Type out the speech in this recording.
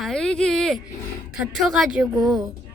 다리를 다쳐가지고.